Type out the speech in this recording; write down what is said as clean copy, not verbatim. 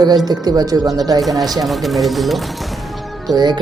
Guys দেখতে পাচ্ছ ওই বান্দাটা এখানে এসে আমাকে মেরে দিল। তো এক।